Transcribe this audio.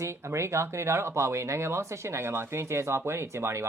အမေရိက၊ကနေဒါတို့အပါအဝင်နိုင်ငံပေါင်း18နိုင်ငံမှာတွင်ကျယ်စွာပွဲတွေကျင်းပနေပါ။